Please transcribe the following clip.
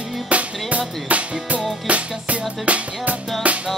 Портреты и полки с кассетами нет.